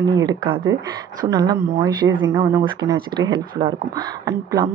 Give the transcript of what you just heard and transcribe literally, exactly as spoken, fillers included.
எடுக்காது. ஸோ நல்லா மாய்ஸ்சரைசிங்காக வந்து உங்கள் ஸ்கின்னை வச்சுக்கிட்டு ஹெல்ப்ஃபுல்லாக இருக்கும். And plum.